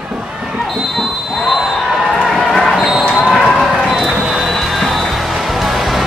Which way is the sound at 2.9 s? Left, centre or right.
Centre.